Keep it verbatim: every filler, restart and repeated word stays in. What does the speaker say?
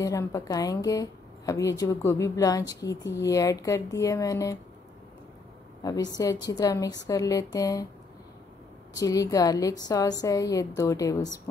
हम पकाएंगे। अब ये जो गोभी ब्लांच की थी ये ऐड कर दी है मैंने। अब इसे अच्छी तरह मिक्स कर लेते हैं। Chilli garlic sauce है ये दो टेबलस्पून।